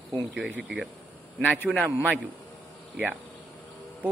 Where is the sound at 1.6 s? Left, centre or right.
Right.